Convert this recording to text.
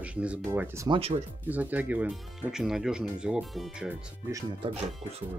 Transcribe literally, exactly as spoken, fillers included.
Не забывайте смачивать и затягиваем. Очень надежный узелок получается. Лишнее также откусываем.